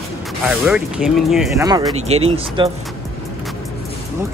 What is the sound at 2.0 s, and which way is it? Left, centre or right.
Speech, centre.